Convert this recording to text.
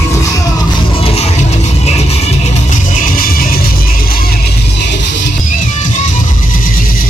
(no speech)